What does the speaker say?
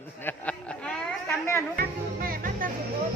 จำแม่หนูแม่มันจะสุโข